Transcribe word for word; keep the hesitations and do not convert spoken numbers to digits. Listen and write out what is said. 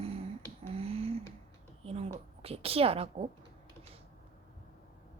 음, 이런 거. 오케이, 키아라고.